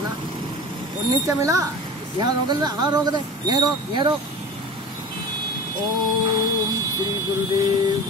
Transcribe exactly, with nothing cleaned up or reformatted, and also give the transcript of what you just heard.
ना और नीचे मिला, यहाँ रोक दे, हाँ रोक दे, यहीं रोक, यहीं रोक। ओम श्री गुरुदेव।